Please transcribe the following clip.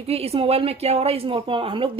क्योंकि इस मोबाइल में क्या हो रहा है, इस मोबाइल हम लोग।